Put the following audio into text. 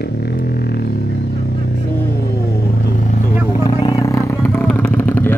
Tuh turun.